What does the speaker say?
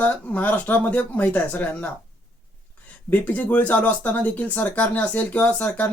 महाराष्ट्रामध्ये माहीत आहे सगळ्यांना. बीपीची गोळी चालू असताना देखील सरकारने असेल किंवा सरकारने.